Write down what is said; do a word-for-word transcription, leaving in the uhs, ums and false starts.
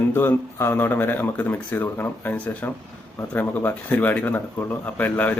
വെന്ത് ആവുന്നോടം വരെ നമുക്കിത് മിക്സ് ചെയ്ത് കൊടുക്കണം. അതിനുശേഷം മാത്രമേ നമുക്ക് ബാക്കി പരിപാടികൾ നടക്കുകയുള്ളൂ. അപ്പോൾ എല്ലാവരും.